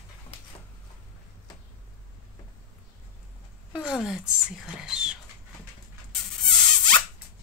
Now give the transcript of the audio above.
Молодцы, хорошо.